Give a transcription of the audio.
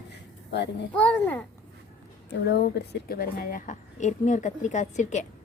பாருங்க, எவ்வளோ பெருசு இருக்குது பாருங்க, அழகா. ஏற்கனவே ஒரு கத்திரிக்காய் வச்சுருக்கேன்.